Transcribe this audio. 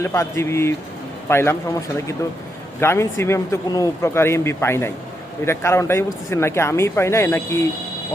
5 GB পাইলাম, সমস্যা নেই, কিন্তু গ্রামীণ সিমে আমি তো কোনো প্রকার এমবি পাই নাই। এটা কারণটাই বুঝতেছি নাকি আমিই পাই নাই নাকি।